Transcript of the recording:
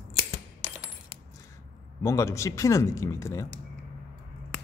뭔가 좀 씹히는 느낌이 드네요.